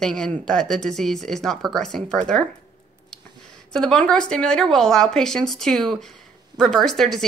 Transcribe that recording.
And that the disease is not progressing further. So the bone growth stimulator will allow patients to reverse their disease.